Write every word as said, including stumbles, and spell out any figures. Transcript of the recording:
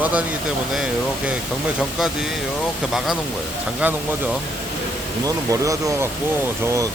돌아다니기 때문에 이렇게 경매 전까지 이렇게 막아 놓은 거예요. 잠가 놓은 거죠. 문어는 머리가 좋아갖고 저.